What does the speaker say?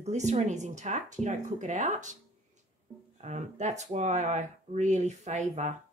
Glycerin is intact, you don't cook it out. That's why I really favour